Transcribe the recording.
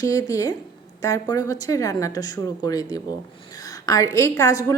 দিয়ে তারপরে হচ্ছে রান্নাটা শুরু করে দিব। আর এই কাজগুলো।